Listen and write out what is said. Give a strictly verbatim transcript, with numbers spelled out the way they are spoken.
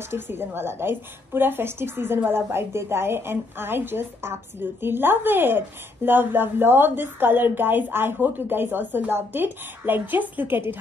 Festive season वाला guys, पूरा festive season वाला vibe देता है and I just absolutely love it. Love, love, love this color, guys. I hope you guys also loved it. Like, just look at it.